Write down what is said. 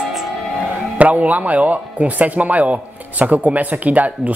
Para um Lá maior com sétima maior. Só que eu começo aqui do